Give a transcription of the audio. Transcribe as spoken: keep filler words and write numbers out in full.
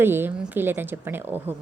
ఏం ఫీల్ అవుతాను చెప్పండి. ఓహో.